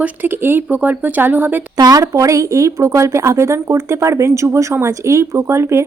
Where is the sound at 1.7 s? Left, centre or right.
Right.